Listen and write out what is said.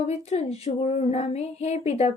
পবিত্র যিশুগুরুর নামে হে পিতা।